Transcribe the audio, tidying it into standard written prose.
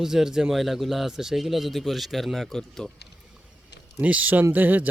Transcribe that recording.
হাউজের যে ময়লাগুলো আছে সেগুলো যদি পরিষ্কার না করতো, নিঃসন্দেহে।